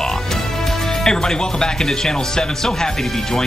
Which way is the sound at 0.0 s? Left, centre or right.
Centre.